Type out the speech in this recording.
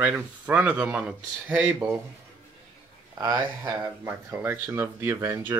Right in front of them on a table, I have my collection of the Avenger.